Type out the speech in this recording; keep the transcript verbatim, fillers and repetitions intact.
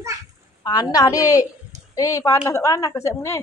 Panas, dik. Eh, panas tak panas ke siap ni?